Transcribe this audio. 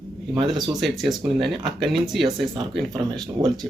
ఈ మాదిరి సూసైడ్ చేసుకునిందని అక్కడి నుంచి ఎస్ఐ సార్కు ఇన్ఫర్మేషన్ వాళ్ళు.